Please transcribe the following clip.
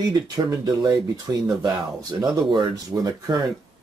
Predetermined delay between the valves. In other words, when the current